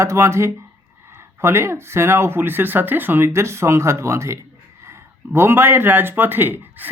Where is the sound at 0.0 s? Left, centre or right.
Right.